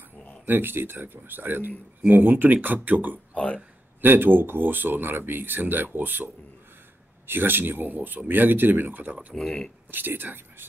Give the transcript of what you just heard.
ん、ね、来ていただきました。ありがとうございます。もう本当に各局、ね、東北放送並び仙台放送、東日本放送、宮城テレビの方々まで来ていただきました。